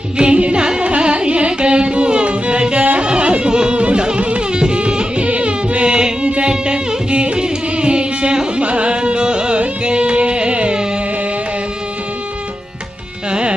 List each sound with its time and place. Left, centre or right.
0.2 s carnatic music: right
3.1 s music: right
3.7 s music: right
6.5 s music: right
13.3 s music: right